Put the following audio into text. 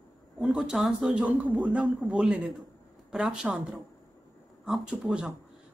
उनको चांस दो, जो उनको बोलना है उनको बोल लेने दो, पर आप शांत रहो, आप चुप हो जाओ।